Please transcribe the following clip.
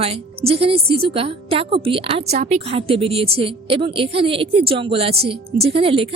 হয়, যেখানে সিজুকা, টাকোপি আর চাপি হাঁটতে বেরিয়েছে এবং এখানে একটি জঙ্গল আছে যেখানে লেখা।